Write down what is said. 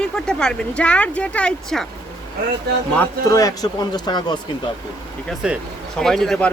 করতে পারবেন, যার যেটা ইচ্ছা। মাত্র 150 টাকা গজ কিন্তু আপু, ঠিক আছে? সবাই নিতে পারবে।